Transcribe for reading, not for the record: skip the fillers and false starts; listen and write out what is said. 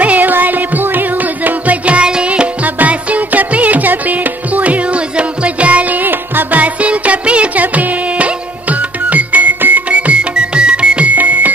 والے پورې وزم په جالې اباسین چپې چپې، پورې وزم په جالې اباسین چپې چپې.